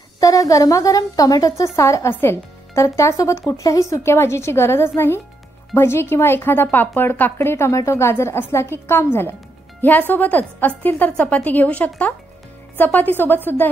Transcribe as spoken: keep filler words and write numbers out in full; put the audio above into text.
तर गरमागरम टोमॅटोचं सार असेल तर त्यासोबत कुठल्याही सुक्या भाजीची गरजच नाही. भजी किंवा एखादा पापड, काकडी, टोमॅटो, गाजर असला की काम झालं. ह्यासोबतच असतील तर चपाती घेऊ शकता. चपातीसोबत सुद्धा.